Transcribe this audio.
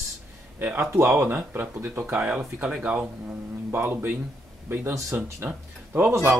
atual, né? Para poder tocar ela, fica legal, um embalo bem, bem dançante, né? Então vamos lá.